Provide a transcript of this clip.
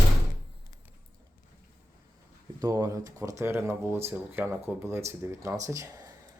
Відеоогляд квартири на вулиці Лук'яна Кобилиці, 19.